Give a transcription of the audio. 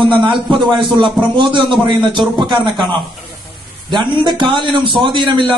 40 വയസ്സുള്ള പ്രമോദ് എന്ന് പറയുന്ന ചെറുപ്പക്കാരനെ കാണാം. രണ്ട് കാലിനും സ്വാധീനമില്ല.